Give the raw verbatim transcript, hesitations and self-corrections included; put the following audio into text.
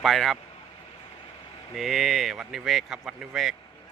ไปนะครับ นี่วัดนิเวกครับ วัดนิเวก